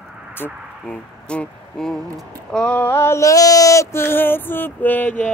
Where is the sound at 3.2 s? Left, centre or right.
Left.